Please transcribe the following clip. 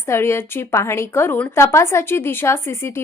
स्थळाची पाहणी करून तपासाची दिशा सीसीटीव्ही.